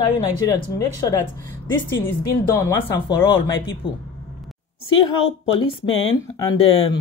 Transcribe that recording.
Nigerian to make sure that this thing is being done once and for all, my people. See how policemen and